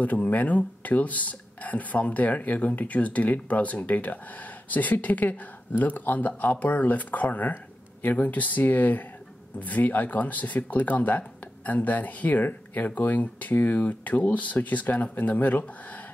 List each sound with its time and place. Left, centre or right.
0.0 s speech: left